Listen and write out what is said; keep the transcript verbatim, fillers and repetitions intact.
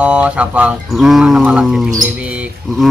Apa Hmm. gimana malah jadi kriwik. Mm.